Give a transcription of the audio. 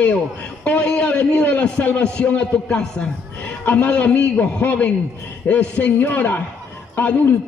Hoy ha venido la salvación a tu casa. Amado amigo, joven, señora, adulto.